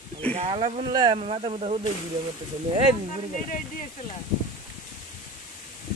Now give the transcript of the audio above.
গালা শুনলে মাথা মাথা হুদে ঘুরে পড়তেছে। এই ঘুরে গেল।